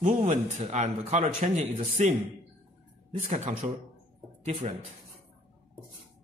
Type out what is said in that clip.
Movement and color changing is the same. This can control different.